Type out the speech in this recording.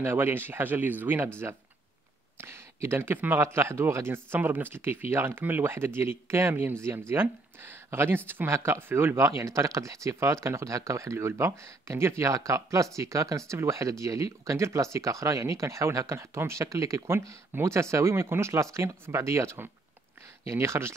يعني شي حاجة اللي زوينة بزاف. إذا كيف ما غتلاحظوا غادي نستمر بنفس الكيفية، غنكمل الوحدات ديالي كاملين مزيان مزيان. غادي نستفهم هكا في علبة، يعني طريقه الاحتفاظ كناخذ هكا واحد العلبة كندير فيها هكا بلاستيكه، كنستف الوحدة ديالي وكندير بلاستيكه أخرى، يعني كنحاول هكا نحطهم بشكل اللي كيكون متساوي وما يكونوش لاصقين في بعضياتهم. يعني خرجت.